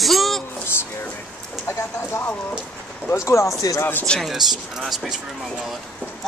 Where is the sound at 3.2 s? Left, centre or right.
Left.